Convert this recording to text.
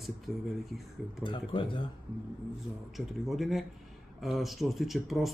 Velikih projekata Tako je, da. Za 4 godine. Što se tiče